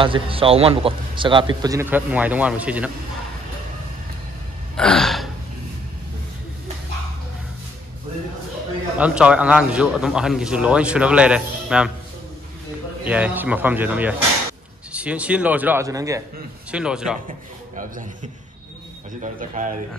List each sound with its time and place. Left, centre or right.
0.0 s a man's voice: centre
4.7 s gasp: centre
8.9 s a man's voice: centre
13.0 s a man's voice: centre
17.7 s a man's voice: right